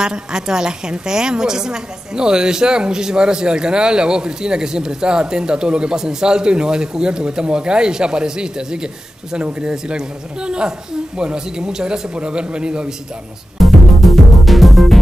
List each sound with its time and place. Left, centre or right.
0.0 s a woman's voice: centre
13.6 s music: centre